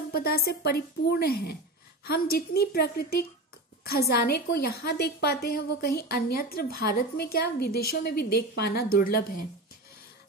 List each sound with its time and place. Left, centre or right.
0.1 s a woman's voice: left